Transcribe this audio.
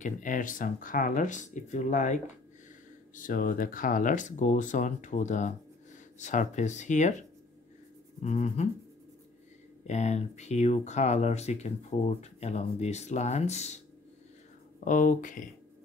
Can add some colors if you like. So the colors goes on to the surface here. And few colors you can put along these lines. Okay.